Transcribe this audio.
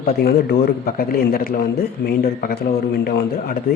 பார்த்தீங்கன்னா வந்து டோருக்கு பக்கத்தில் இந்த இடத்துல வந்து மெயின் டோருக்கு பக்கத்தில் ஒரு விண்டோ வந்து அடுத்து.